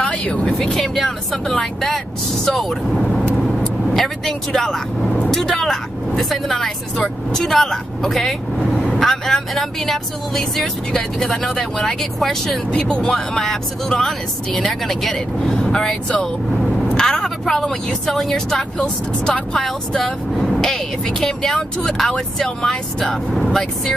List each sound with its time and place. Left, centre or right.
0.1 s speech: left
0.5 s speech: centre
3.0 s vehicle: centre
3.9 s a woman's voice: centre